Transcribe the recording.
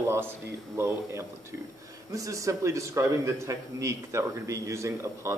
Velocity, low amplitude. And this is simply describing the technique that we're going to be using upon.